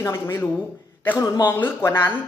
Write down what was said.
ทำไมจะไม่รู้ แต่ขนุนมองลึกกว่านั้น